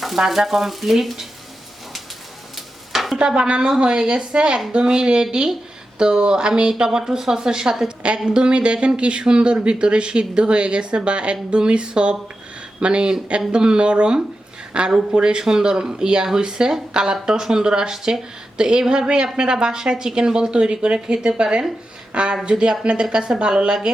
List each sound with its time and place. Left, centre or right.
0.3 s speech: centre
2.9 s stir: centre
3.2 s a woman's voice: right; by 7.9 s centre
7.9 s a woman's voice: right